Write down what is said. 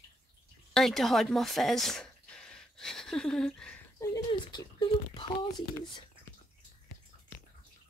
I need to hide my fez. Look at those cute little pawsies.